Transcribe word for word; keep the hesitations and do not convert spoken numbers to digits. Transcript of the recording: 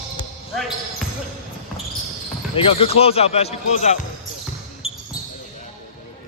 There you go. Good closeout, Besh. Good closeout.